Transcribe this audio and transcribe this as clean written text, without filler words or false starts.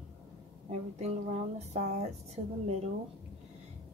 Everything around the sides to the middle.